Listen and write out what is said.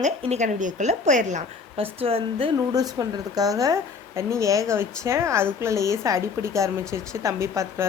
இன்றைக்கான வீடியோக்குள்ளே போயிடலாம். ஃபஸ்ட்டு வந்து நூடுல்ஸ் பண்ணுறதுக்காக தண்ணி வேக வச்சேன். அதுக்குள்ளே லேசாக அடி பிடிக்க ஆரம்பிச்சிருச்சு. தம்பி பார்த்துட்டு.